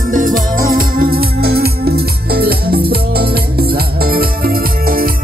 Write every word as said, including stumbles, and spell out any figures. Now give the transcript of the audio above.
¿Dónde van las promesas?